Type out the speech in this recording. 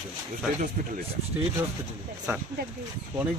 State hospital এটা। State hospital. Sir. অনেক।